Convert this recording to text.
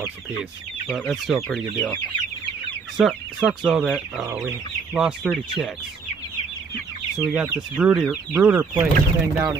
a piece, but that's still a pretty good deal. Sucks though that we lost 30 chicks. So we got this brooder plate thing down.